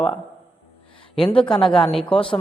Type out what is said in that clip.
ఎందుకనగా నీకోసం.